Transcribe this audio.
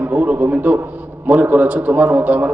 গৌর গোবিন্দ মনে করেছো তোমার মতো আমার।